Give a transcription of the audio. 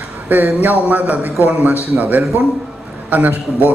Μια ομάδα δικών μας συναδέλφων ανασκουμπώσαμε.